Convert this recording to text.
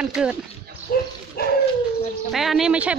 านเกิด แต่อันนี้ไม่ใช่